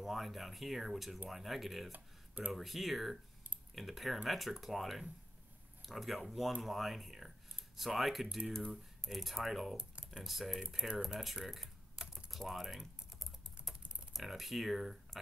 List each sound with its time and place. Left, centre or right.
0.0 s speech: centre
1.9 s speech: right
2.5 s speech: centre
9.8 s speech: centre
10.2 s speech: centre
12.3 s typing: centre
14.1 s speech: centre